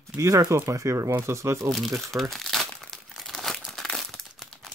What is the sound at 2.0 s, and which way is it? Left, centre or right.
Speech, centre.